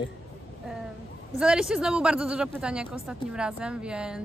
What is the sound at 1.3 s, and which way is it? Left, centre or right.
A woman's voice, centre.